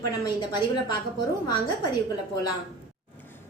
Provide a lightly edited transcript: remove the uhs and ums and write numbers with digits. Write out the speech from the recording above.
இப்போ நம்ம இந்த பதிவில் பார்க்க போகிறோம். வாங்க பதிவுக்குள்ளே போகலாம்.